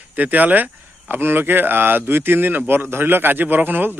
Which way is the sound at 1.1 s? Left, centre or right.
Right.